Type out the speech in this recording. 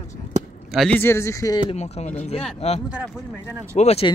علی زیر ازی خیلی محکم آدم زیر. اون طرف بری میدان هم. او بچه.